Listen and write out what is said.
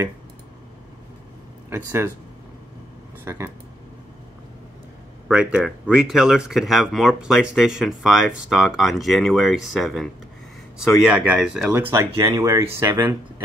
It says, second, right there. Retailers could have more PlayStation 5 stock on January 7th. So yeah, guys, it looks like January 7th.